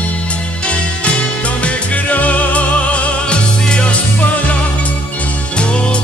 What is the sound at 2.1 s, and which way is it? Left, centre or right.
Music, left.